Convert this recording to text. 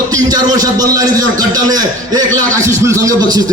3-4 वर्षात बनला आणि त्याच्यावर गड्डा नाही आहे. 1 लाख आशिष फुलसंगे बक्षीस.